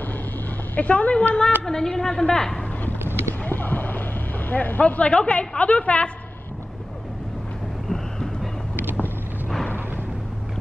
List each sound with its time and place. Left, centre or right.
0.7 s speech: left
1.7 s a woman's voice: centre
3.0 s clip-clop: right
3.4 s a sound: left
7.9 s vehicle: centre